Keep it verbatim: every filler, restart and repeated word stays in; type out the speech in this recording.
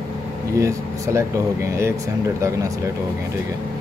ये सेलेक्ट हो गए हैं, एक से हंड्रेड तक ना सेलेक्ट हो गए हैं, ठीक है।